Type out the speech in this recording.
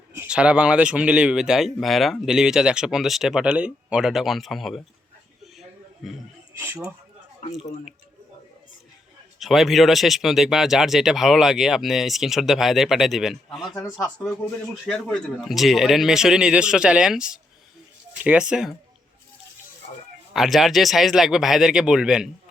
সারা Bangladesh home delivery দেয় ভাইয়েরা। Delivery charge 150 টাকা পাঠালেই অর্ডারটা কনফার্ম হবে। আনকমন। সবাই ভিডিওটা শেষ পর্যন্ত দেখবেন, আর যার যেটা ভালো লাগে আপনি স্ক্রিনশট দিয়ে ভাইদের পাঠিয়ে দিবেন। আমার চ্যানেল সাবস্ক্রাইব করবেন এবং শেয়ার করে দেবেন। জি, এটা মেশোরই নিজস্ব চ্যালেঞ্জ, ঠিক আছে? আর যার যে সাইজ লাগবে ভাইদেরকে বলবেন।